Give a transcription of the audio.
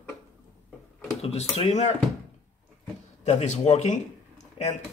To the streamer that is working, and